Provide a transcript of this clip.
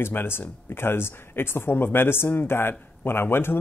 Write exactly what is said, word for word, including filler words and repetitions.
Medicine, because it's the form of medicine that when I went to the